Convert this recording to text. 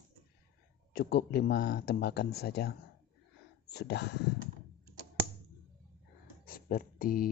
Cukup 5 tembakan saja sudah seperti.